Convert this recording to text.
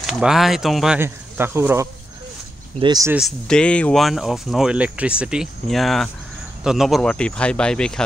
Bahai tong bai takhuk rok. This is day one of no electricity. Miya to nobor watwi phai bai baikha.